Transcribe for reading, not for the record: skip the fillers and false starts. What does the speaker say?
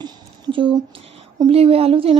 जो उबले हुए आलू थे ना।